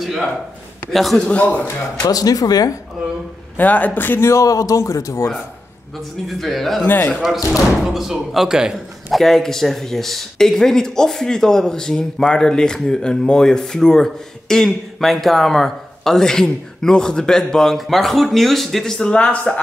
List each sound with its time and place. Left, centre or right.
0.0 s speech: centre
1.3 s speech: centre
2.0 s speech: left
3.5 s speech: left
4.2 s a man's voice: left
6.2 s speech: centre
6.8 s speech: left
7.8 s speech: centre
9.2 s speech: centre